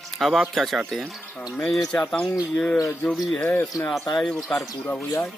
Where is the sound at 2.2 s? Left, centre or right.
Centre.